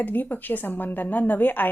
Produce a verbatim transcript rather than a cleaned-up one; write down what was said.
द्विपक्षीय संबंधांना नवे.